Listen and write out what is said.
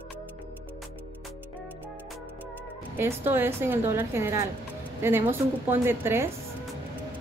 Esto es en el Dollar General. Tenemos un cupón de 3.